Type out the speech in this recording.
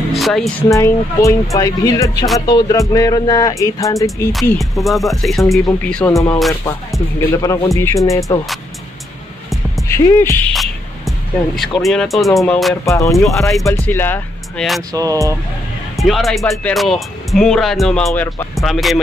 Size 9.5, heel drag tsaka toe drag, meron na 880. Mababa sa 1,000 piso, no, mga werpa. Ganda pa ng condition na ito. Sheesh! Yan, score nyo na to, no, mga werpa. No, new arrival sila. Ayan, so new arrival pero mura, no, mga werpa. Marami kayo.